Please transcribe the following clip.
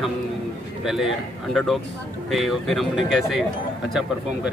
हम पहले अंडरडॉग्स थे और फिर हमने कैसे अच्छा परफॉर्म कर।